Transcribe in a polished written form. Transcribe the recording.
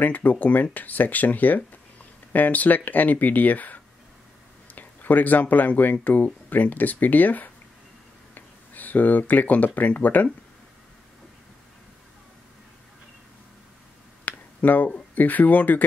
Print document section here and select any PDF. For example, I'm going to print this PDF. So click on the print button. Now if you want, you